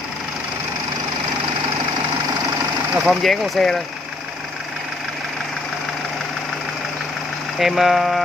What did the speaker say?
Là form dáng con xe đây. Em.